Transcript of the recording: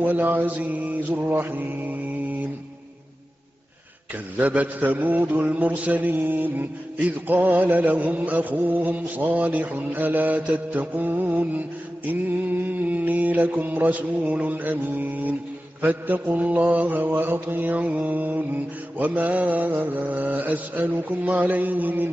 العزيز الرحيم. كذبت ثمود المرسلين إذ قال لهم أخوهم صالح ألا تتقون إني لكم رسول أمين فاتقوا الله وأطيعون وما أسألكم عليه من.